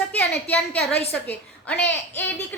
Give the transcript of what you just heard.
શકે અને ત્યાં ને ત્યાં રહી શકે અને એ દીકરી.